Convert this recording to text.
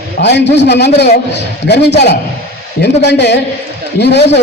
ఆయన చూసి మనందరూ గర్వించాలా. ఎందుకంటే ఈరోజు.